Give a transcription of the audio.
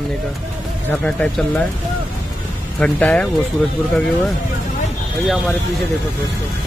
का झरना टाइप चल रहा है, घंटा है, वो सूरजपुर का व्यू है। भैया हमारे पीछे देखो दोस्तों।